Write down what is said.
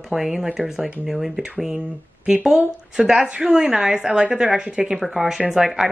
Plane, like there's like no in between people. So that's really nice. I like that they're actually taking precautions. Like I